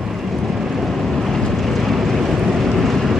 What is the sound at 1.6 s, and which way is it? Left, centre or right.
Vehicle, centre.